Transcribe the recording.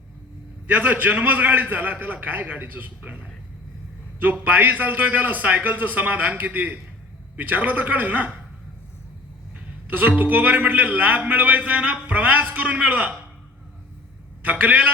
ज्याचा जन्मच गाडीत झाला त्याला काय गाडीचं सुख करणार आहे? जो पायी चालतोय त्याला सायकलचं समाधान किती विचारलं तर कळेल ना. तसं तुकोबाराय म्हटले, लाभ मिळवायचा आहे ना, प्रवास करून मिळवा. थकलेला.